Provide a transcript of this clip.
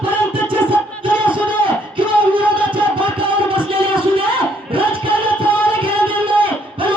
पर्यंतचे सत्ताधारी असू दे किंवा विरोधाच्या बाकावर बसलेले असू दे, राजकारणाचं आम्हाला घेणं देणं नाही. पण.